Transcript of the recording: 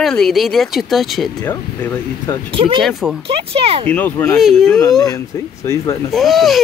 Really, they let you touch it. Yep, they let you touch it. Be careful. Catch him. He knows we're not going to do nothing to him, see? So he's letting us touch him.